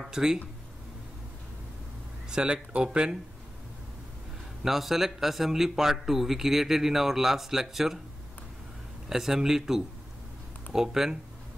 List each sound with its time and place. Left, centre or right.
0.0 s a man's voice: centre
2.2 s speech: centre
4.6 s a man's voice: centre
9.1 s a man's voice: centre